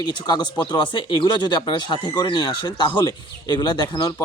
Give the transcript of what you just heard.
কিছু কাগজপত্র আছে, এগুলো যদি আপনারা সাথে করে নিয়ে আসেন তাহলে এগুলো দেখানোর পর।